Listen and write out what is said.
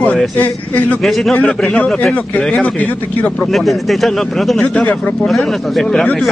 Bueno, es lo que yo te quiero proponer. Yo te voy a proponer.